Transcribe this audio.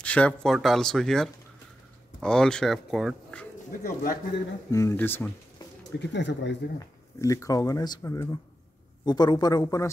Chef coat also here, all chef coat. देखो black में देखना। This one. ये कितने इसका प्राइस देखना? लिखा होगा ना इसमें, देखो ऊपर ऊपर ऊपर।